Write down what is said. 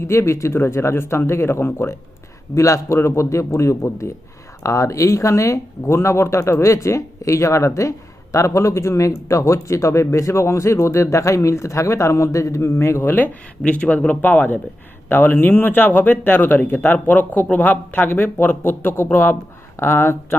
দিয়ে বিস্তৃত রয়েছে, রাজস্থান থেকে এরকম করে বিলাসপুরের উপর দিয়ে, পুরীর উপর দিয়ে। আর এইখানে ঘূর্ণাবর্ত একটা রয়েছে এই জায়গাটাতে, তার ফলেও কিছু মেঘটা হচ্ছে, তবে বেশিরভাগ অংশেই রোদের দেখাই মিলতে থাকবে। তার মধ্যে যদি মেঘ হলে বৃষ্টিপাতগুলো পাওয়া যাবে। তাহলে নিম্নচাপ হবে 13 তারিখে, তার পরোক্ষ প্রভাব থাকবে, প্রত্যক্ষ প্রভাব।